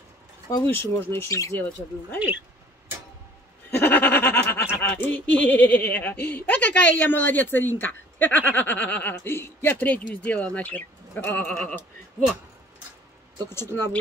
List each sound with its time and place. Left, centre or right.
0.7 s speech: left
1.3 s speech: left
2.1 s speech: centre
3.7 s speech: left
9.1 s speech: left
13.5 s speech: left